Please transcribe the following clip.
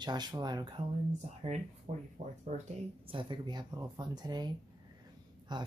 Joshua Lionel Cohen's 144th birthday, so I figured we have a little fun today.